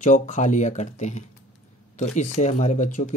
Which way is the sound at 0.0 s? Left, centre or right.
Left.